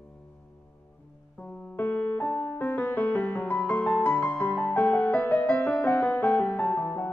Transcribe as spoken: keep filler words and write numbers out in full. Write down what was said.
(no speech)